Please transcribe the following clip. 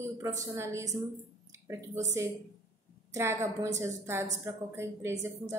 E o profissionalismo para que você traga bons resultados para qualquer empresa é fundamental.